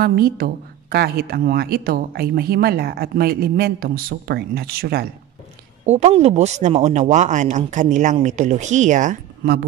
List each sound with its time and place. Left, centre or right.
0.0 s speech: right
5.9 s speech: right